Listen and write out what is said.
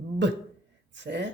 Б. Це.